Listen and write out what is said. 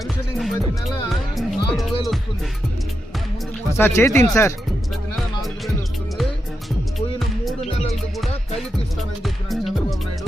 Pension ఇంక ప్రతి నెల 4000 వస్తుంది. ముందు సార్ చేతిని సార్. ప్రతి నెల 4000 వస్తుంది. పోయిన 3 నెలలది కూడా కలిపి ఇస్తానని చెప్పినాడు చంద్రబాబు నాయుడు.